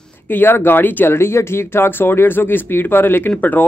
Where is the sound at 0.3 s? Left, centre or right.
Left.